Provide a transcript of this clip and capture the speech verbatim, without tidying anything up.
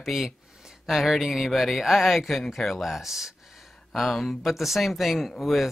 Not hurting anybody. I, I couldn't care less. Um, but the same thing with